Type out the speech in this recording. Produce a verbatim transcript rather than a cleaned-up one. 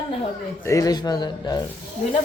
হবে। ইলিশ মাছ।